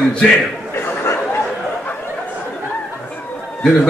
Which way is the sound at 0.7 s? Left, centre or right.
Left.